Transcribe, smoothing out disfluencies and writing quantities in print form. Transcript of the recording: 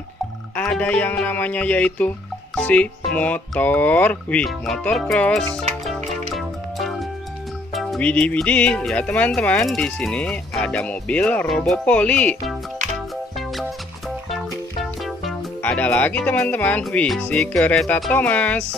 Ada yang namanya yaitu si motor, wih, motor cross. Widih, widih, lihat teman-teman, di sini ada mobil Robopoli. Ada lagi teman-teman, wih, si kereta Thomas.